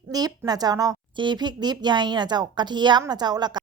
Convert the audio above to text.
ดิบนะเจ้าเนาะ จี่พริกดิบใหญ่นะเจ้า กระเทียมนะเจ้า แล้วก็